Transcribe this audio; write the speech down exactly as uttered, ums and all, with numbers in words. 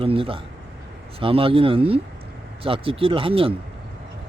합니다. 사마귀는 짝짓기를 하면.